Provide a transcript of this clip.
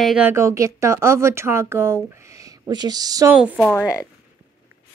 I gotta go get the other taco, which is so far.